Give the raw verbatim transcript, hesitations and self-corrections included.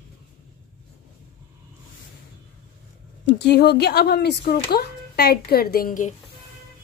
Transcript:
ये हो गया। अब हम स्क्रू को टाइट कर देंगे।